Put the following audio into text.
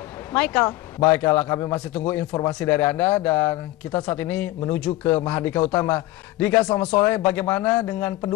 Michael. Baik, Ella, kami masih tunggu informasi dari Anda dan kita saat ini menuju ke Mahardika Utama. Dika, selamat sore. Bagaimana dengan pendukung?